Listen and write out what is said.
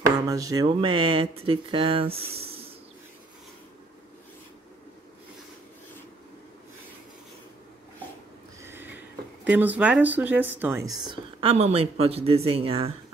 Formas geométricas. Temos várias sugestões. A mamãe pode desenhar.